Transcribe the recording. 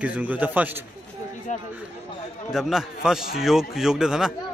जून को जब ना फर्स्ट योग डे था ना।